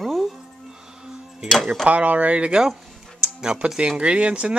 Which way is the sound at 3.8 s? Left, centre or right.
Right.